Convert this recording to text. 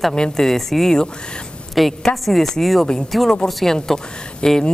Decidido, casi decidido 21%,